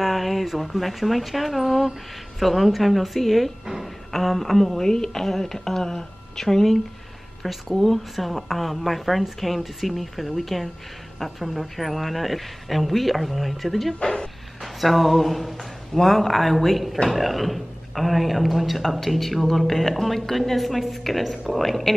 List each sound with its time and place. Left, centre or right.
0.0 s a woman's voice: centre
14.0 s speech: left
14.6 s a sound: centre
15.9 s speech: centre